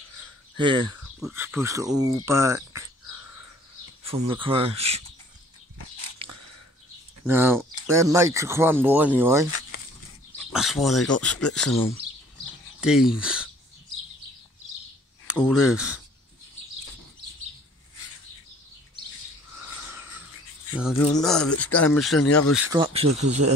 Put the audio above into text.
Here, which pushed it all back from the crash. Now, they're made to crumble anyway. That's why they got splits in them. These. All this. Now, you'll know if it's damaged any other structure because it